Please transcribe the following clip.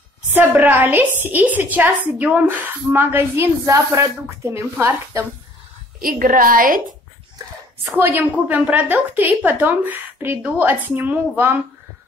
Собрались и сейчас идем в магазин за продуктами. Марк там играет. Сходим, купим продукты и потом приду, отсниму вам.